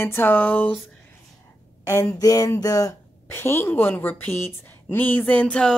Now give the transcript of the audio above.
And toes. And then the penguin repeats knees and toes.